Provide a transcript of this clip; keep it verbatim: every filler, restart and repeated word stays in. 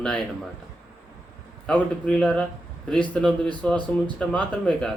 ఉన్నాయన్నమాట. కాబట్టి ప్రియులారా, క్రీస్తునందు విశ్వాసం ఉంచటం మాత్రమే కాక.